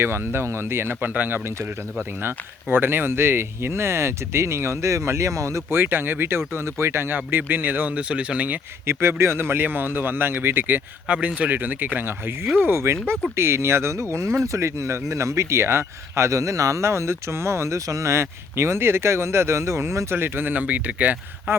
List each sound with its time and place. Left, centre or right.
0.0 s speech: right
1.1 s speech: right
5.7 s speech: right
8.9 s speech: right
11.1 s speech: right
20.1 s speech: right